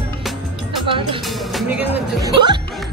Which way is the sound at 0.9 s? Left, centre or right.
Centre.